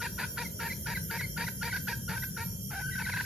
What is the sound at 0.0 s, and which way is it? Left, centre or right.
Chicken, centre.